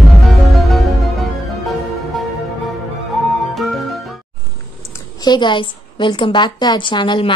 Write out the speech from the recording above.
Hey guys, welcome back to our channel.